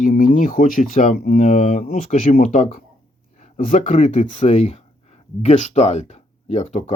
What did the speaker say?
І мені хочеться, ну, скажімо так, закрити цей гештальт, як то кажуть.